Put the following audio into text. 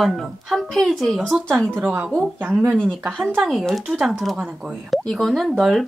보관용. 한 페이지에 6장이 들어가고 양면이니까 한 장에 12장 들어가는 거예요. 이거는 넓은